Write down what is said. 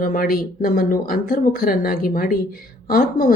ಮಾಡಿ ನಮ್ಮನ್ನು ಅಂತರ್ಮುಖರನ್ನಾಗಿ ಮಾಡಿ ಆತ್ಮವನ್ನು.